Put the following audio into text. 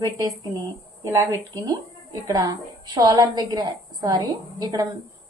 పెట్టేసుకుని ఇలా పెట్టుకుని ఇక్కడ షోలర్ దగ్గర, సారీ, ఇక్కడ.